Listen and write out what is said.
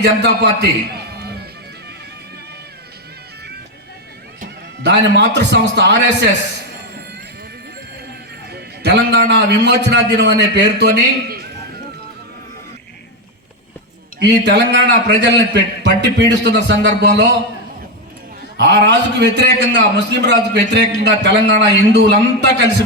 Janata party, దాని మాతృ సంస్థ ఆర్ఎస్ఎస్ తెలంగాణ విమోచన దినం అనే పేరుతోని ఈ తెలంగాణ ప్రజల్ని పట్టి పీడిస్తున్న సందర్భంలో ఆ రాజుకు వ్యతిరేకంగా, ముస్లిం రాజుకు వ్యతిరేకంగా తెలంగాణ హిందువులంతా కలిసి.